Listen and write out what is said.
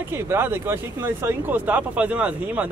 Quebrada que eu achei que nós só ia encostar pra fazer umas rimas,